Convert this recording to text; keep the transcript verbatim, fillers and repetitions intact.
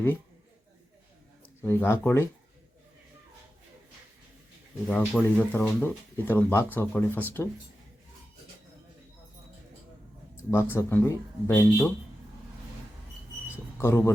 So ಈಗ ಹಾಕ್ಕೊಳ್ಳಿ, ಈಗ ಹಾಕ್ಕೊಳ್ಳಿ. ಇದೇ ಥರ ಒಂದು ಈ ಥರ ಒಂದು ಬಾಕ್ಸ್ ಹಾಕ್ಕೊಳ್ಳಿ. ಫಸ್ಟು ಬಾಕ್ಸ್ ಹಾಕೊಂಡ್ವಿ, ಬೆಂಡು, ಸೊ ಕರು.